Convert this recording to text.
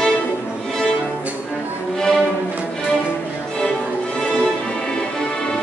(no speech)